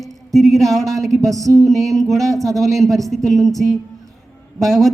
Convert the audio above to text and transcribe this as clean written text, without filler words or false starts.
తిరిగి రావడానికి bus name కూడా చదవలేని పరిస్థితుల నుంచి భగవద్.